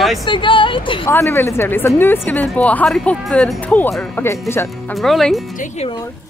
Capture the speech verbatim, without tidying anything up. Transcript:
The guide! Och han är väldigt trevlig. Så nu ska vi på Harry Potter tour. Okej, vi kör. I'm rolling. J K. Rowling.